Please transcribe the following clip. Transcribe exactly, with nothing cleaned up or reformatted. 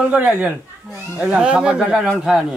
করে খাবার দাবার খায়।